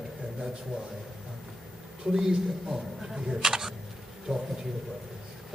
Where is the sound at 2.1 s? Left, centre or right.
Centre.